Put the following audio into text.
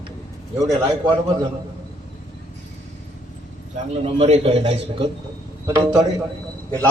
एवढे ऐकू आलं बरं झालं. चांगलं नंबर एक आहे नाही स्पीकर, पण ते थोडे ते.